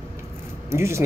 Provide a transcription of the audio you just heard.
You just